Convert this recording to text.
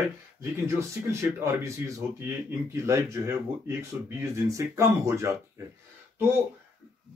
लेकिन जो sickle shaped RBCs होती है, इनकी लाइफ जो है वो 120 दिन से कम हो जाती है। तो।